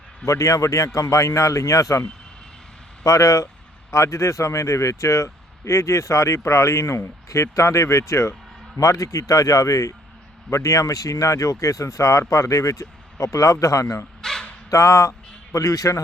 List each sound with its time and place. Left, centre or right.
0.3 s speech: left
8.8 s speech: left
14.2 s dog: centre
14.7 s speech: left